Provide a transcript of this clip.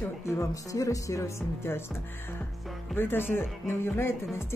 І вам щиро-щиро всім вдячна. Ви навіть не уявляєте, настільки.